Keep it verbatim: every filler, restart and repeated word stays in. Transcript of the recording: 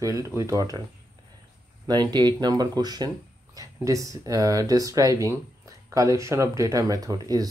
Filled with water. Ninety eight number question, describing collection of data method is.